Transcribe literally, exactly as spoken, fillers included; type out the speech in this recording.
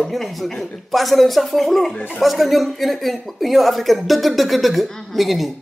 Ñun passé nañ sax foofu loolu. Parce que ñun Union africaine dëgg dëgg dëgg mi ngi nii.